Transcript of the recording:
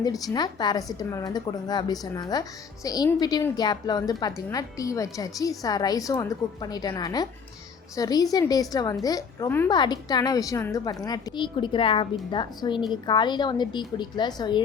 வந்துடுச்சுன்னா பேராசிட்டமால் வந்து கொடுங்க அப்படி சொன்னாங்க. So in between கேப்பில் வந்து பார்த்திங்கன்னா டீ வச்சாச்சு. ரைஸும் வந்து குக் பண்ணிட்டேன் நான். ஸோ ரீசெண்ட் டேஸில் வந்து ரொம்ப அடிக்டான விஷயம் வந்து பார்த்திங்கன்னா டீ குடிக்கிற ஹேபிட் தான். ஸோ இன்றைக்கி காலையில் வந்து டீ குடிக்கல. ஸோ.